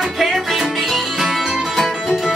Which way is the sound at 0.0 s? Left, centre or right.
Centre.